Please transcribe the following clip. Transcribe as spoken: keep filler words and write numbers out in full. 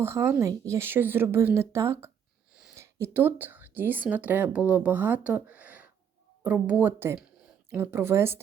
Поганий, я щось зробив не так. І тут дійсно треба було багато роботи провести.